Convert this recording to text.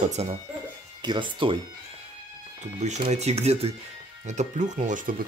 Пацана. Кира, стой. Тут бы еще найти, где ты это плюхнула, чтобы